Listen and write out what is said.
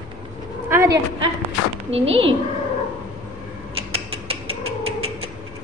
Ah dia, ah. Nini.